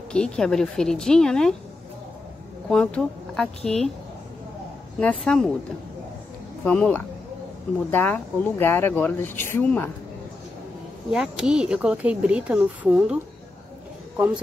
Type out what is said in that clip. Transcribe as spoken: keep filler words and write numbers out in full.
Aqui, que abriu feridinha, né? Quanto aqui nessa muda. Vamos lá. Mudar o lugar agora da gente filmar. E aqui eu coloquei brita no fundo, como se